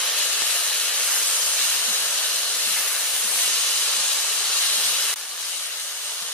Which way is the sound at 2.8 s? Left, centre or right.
Centre.